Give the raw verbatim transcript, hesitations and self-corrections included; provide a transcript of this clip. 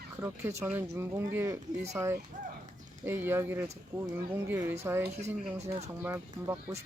그렇게 저는 윤봉길 의사의 이야기를 듣고 윤봉길 의사의 희생정신을 정말 본받고 싶.